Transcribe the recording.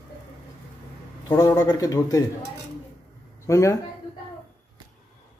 थोड़ा थोड़ा करके धोते हैं, समझ में आया?